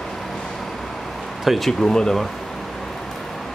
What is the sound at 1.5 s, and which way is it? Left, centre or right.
Speech, centre.